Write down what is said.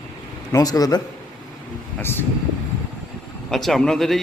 নমস্কার দাদা। আসছি। আচ্ছা, আপনাদের এই